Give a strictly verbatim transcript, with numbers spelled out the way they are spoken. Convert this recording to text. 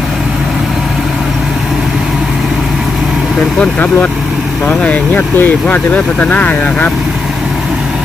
เป็นคนขับรถของไอ้เฮียตุ้ยพ่อเจริญพัฒนานะครับ